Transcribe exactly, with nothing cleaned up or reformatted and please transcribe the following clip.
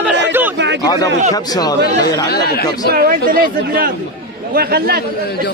هذا أبو كبسة، هذا بين عليه أبو كبسة. وانت ليس براضي وخلاك.